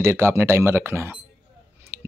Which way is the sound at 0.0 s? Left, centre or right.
Right.